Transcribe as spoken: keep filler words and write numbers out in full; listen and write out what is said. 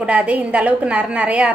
கூடாது. இந்த அளவுக்கு நர நிறையா.